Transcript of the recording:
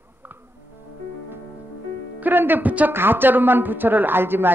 그런데 부처 가짜로만 부처를 알지.